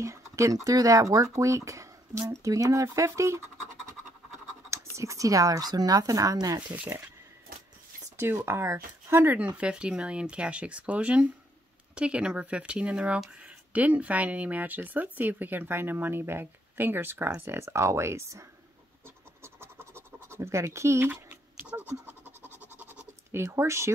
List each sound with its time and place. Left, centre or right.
0.0 s speech: right
4.6 s speech: right
8.2 s speech: right
9.3 s speech: right
17.6 s speech: right
19.0 s writing: right
21.1 s tick-tock: right
21.8 s scratch: right
23.3 s speech: right